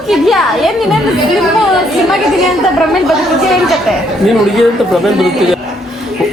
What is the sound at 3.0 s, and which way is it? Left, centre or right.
A woman's voice, centre.